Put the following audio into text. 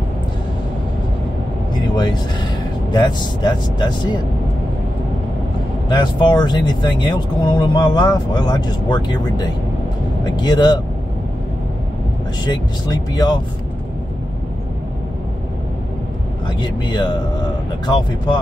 Anyways, that's it. Now, as far as anything else going on in my life, well, I just work every day. I get up, I shake the sleepy off. I get me the coffee pot.